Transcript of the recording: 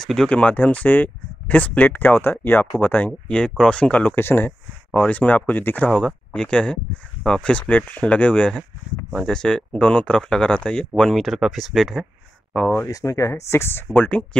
इस वीडियो के माध्यम से फिश प्लेट क्या होता है ये आपको बताएंगे। ये क्रॉसिंग का लोकेशन है और इसमें आपको जो दिख रहा होगा ये क्या है, फिश प्लेट लगे हुए हैं, जैसे दोनों तरफ लगा रहता है। ये 1 मीटर का फिश प्लेट है और इसमें क्या है 6 बोल्टिंग।